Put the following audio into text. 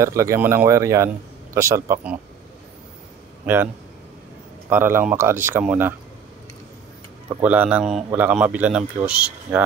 Lagyan mo ng wire yan, tapos salpak mo. Ayan. Para lang makaalis ka muna. Pag wala kang mabilan ng fuse. Yan.